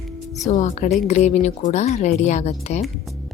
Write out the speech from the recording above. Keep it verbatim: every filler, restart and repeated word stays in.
So ಆ ಕಡೆ ಗ್ರೇವಿನೂ ಕೂಡ ರೆಡಿ ಆಗುತ್ತೆ.